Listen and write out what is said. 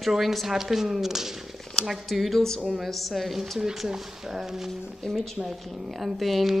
Drawings happen like doodles almost, so intuitive image making. And then